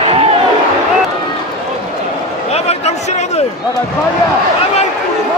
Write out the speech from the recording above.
Dawaj tam środek! Dawaj, panie! Dawaj, kurwa!